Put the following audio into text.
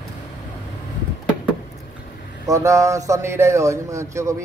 Còn Sony đây rồi nhưng mà chưa có.